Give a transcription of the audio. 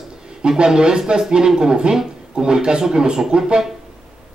Y cuando éstas tienen como fin, como el caso que nos ocupa,